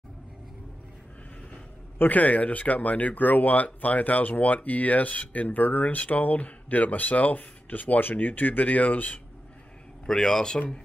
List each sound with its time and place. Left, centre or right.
2.0 s speech: left
10.2 s speech: centre